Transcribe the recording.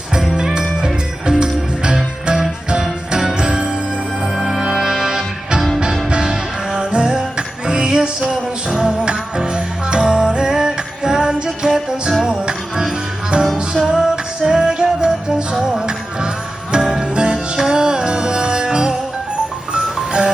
하늘 위에 썩은 손, 오래 간직했던 손, 맘속 새겨뒀던 손 모두 외쳐봐요.